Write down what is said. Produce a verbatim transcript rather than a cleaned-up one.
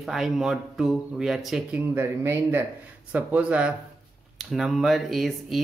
I mod two, we are checking the remainder. Suppose a number is E.